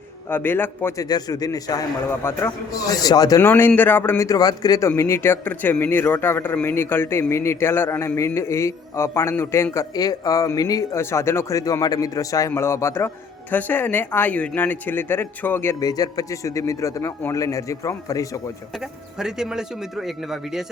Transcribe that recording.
2,05,000 સુધીની સહાય મળવાપાત્ર. સાધનોની અંદર આપણે મિત્રો વાત કરીએ તો મિની ટ્રેક્ટર છે, mini rotavator, mini કલ્ટી, mini Taylor અને મિની પાણીનું ટેન્કર, એ મિની સાધનો ખરીદવા માટે મિત્રો સહાય મળવાપાત્ર થશે. અને આ યોજનાની છેલ્લી તારીખ 6/11/2025 સુધી મિત્રો તમે ઓનલાઈન અરજી ફોર્મ ભરી શકો છો. ફરીથી મળીશું મિત્રો એક નવા વિડીયો.